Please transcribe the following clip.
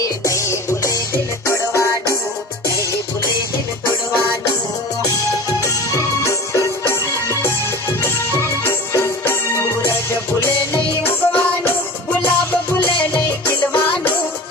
નહીં ભૂલે દિલ તોડવાનું, નહીં ભૂલે દિલ તોડવાનું. સૂરજ ભૂલે નહીં ઉગવાનું, ગુલાબ ભૂલે નહીં ખીલવાનું.